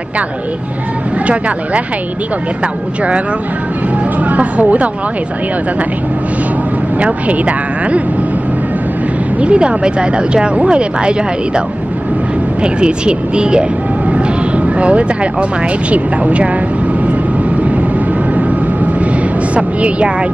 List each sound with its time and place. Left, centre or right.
1.2 s speech: right
4.2 s speech: right
7.0 s speech: right
9.4 s speech: right
12.6 s speech: right
14.8 s speech: right
19.5 s speech: right